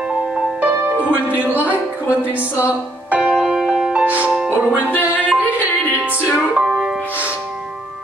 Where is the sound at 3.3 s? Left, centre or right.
Centre.